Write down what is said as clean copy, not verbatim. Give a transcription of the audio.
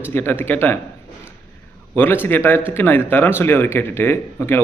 1,08,000 கேட்டேன். 1,08,000க்கு நான் இது தரேன்னு சொல்லி அவர் கேட்டுட்டு, ஓகேங்களா.